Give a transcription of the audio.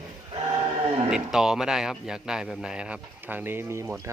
ติดต่อมาได้ครับ อยากได้แบบไหนนะครับ ทางนี้มีหมดครับ